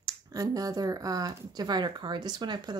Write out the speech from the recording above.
Another divider card. This one I put a